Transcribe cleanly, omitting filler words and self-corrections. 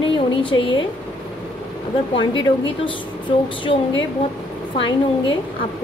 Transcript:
नहीं होनी चाहिए। अगर पॉइंटेड होगी तो स्ट्रोक्स जो होंगे बहुत फाइन होंगे, आपको।